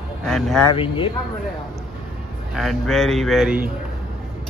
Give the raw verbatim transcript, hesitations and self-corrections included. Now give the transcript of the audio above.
And having it and very, very.